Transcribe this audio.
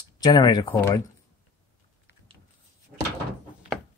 generator cord.